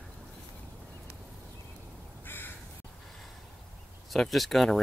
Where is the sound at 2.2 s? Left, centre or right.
Left.